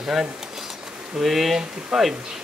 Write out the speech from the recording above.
Yan. 25.